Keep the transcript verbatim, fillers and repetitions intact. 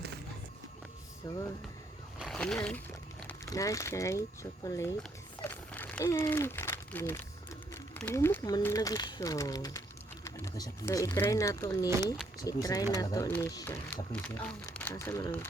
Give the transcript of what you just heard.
So, ito na. Na siya chocolate. And this. Humok man lagi siya. Ilagay sa So, itry na to ni. Itry na to ni siya. Sa freezer. Asa man ang